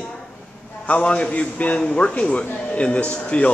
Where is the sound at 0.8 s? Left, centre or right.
Left.